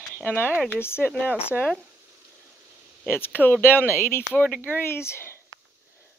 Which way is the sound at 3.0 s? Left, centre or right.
Left.